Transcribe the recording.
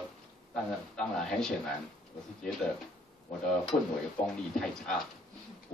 当然很显然，我是觉得我的氛围功力太差。